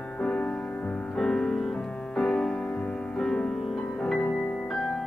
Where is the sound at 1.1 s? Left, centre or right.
Centre.